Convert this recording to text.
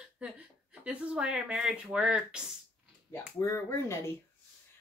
This is why our marriage works. Yeah, we're nutty.